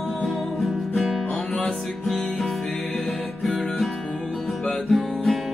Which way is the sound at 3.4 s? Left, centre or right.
Centre.